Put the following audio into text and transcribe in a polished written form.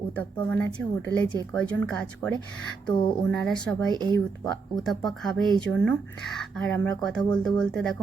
উত্তাপ্পা বানাচ্ছে। হোটেলে যে কয়জন কাজ করে তো ওনারা সবাই এই উত্তাপ্পা খাবে এই জন্য। আর আমরা কথা বলতে বলতে দেখো।